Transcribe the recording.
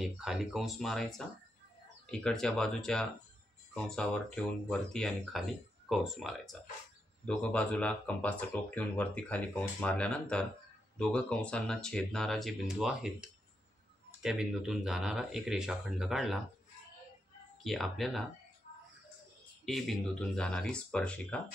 एक खाली कंस मारायचा, इकडच्या बाजूच्या कंसावर ठेवून वरती आणि खाली कंस मारायचा. दोघं बाजूला कंपासचं टोक ठेवून वरती खाली कंस मारल्यानंतर दोघं कंसांना छेदणारा जे बिंदू आहेत त्या बिंदूतून जाणारा एक रेषाखंड काढला की आपल्याला ए बिंदूतून जाणारी स्पर्शिका.